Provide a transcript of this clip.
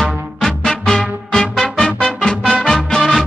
(no speech)